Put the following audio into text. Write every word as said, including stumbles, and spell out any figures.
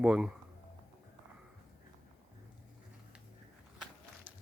บน